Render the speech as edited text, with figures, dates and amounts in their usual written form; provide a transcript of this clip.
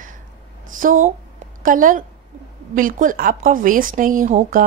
सो colour बिल्कुल आपका waste नहीं होगा।